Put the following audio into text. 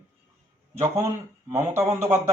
যখন মমতা বন্দ্যোপাধ্যায়।